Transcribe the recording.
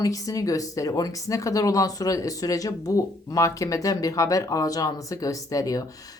12'sini gösteriyor. 12'sine kadar olan sürece bu mahkemeden bir haber alacağınızı gösteriyor.